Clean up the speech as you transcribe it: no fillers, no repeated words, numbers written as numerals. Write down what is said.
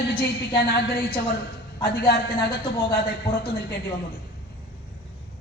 വിജയിപ്പിക്കാൻ ആഗ്രഹിച്ചവർ അധികാരത്തിനകത്തു പോകാതെ പുറത്തു നിൽക്കേണ്ടി വന്നത്.